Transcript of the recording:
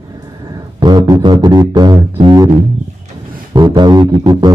Bab fadli tahjiri utawi iki.